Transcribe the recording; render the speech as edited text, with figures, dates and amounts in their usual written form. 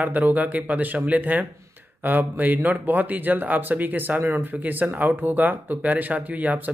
दरोगा के पद सम्मिलित हैं। नोट बहुत ही जल्द आप सभी के सामने नोटिफिकेशन आउट होगा। तो प्यारे साथियों, ये आप सभी।